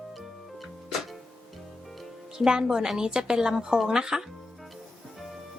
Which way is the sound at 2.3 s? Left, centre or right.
Right.